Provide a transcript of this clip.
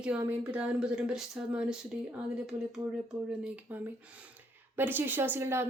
ആമേൻ. പിതാവിനും പുത്രനും പരിശുദ്ധാത്മാവിനും സ്തുതി, ആദിയിലെ പോലെ എപ്പോഴും എപ്പോഴും എന്നേക്കും ആമേൻ. മരിച്ച വിശ്വാസികളുടെ.